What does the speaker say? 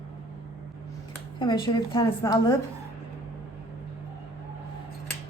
Hemen şöyle bir tanesini alıp.